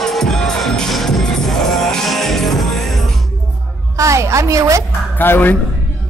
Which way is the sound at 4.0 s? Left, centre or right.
Right.